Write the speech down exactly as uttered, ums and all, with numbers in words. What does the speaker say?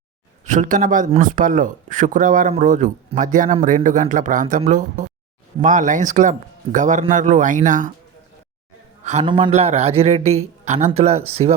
సుల్తానాబాద్ మున్సిపల్లో శుక్రవారం రోజు మధ్యాహ్నం రెండు గంటల ప్రాంతంలో మా లయన్స్ క్లబ్ గవర్నర్లు అయిన హనుమండ్ల రాజిరెడ్డి, అనంతుల శివ.